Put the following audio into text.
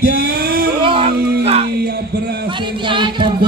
Dan iya berhasil kali.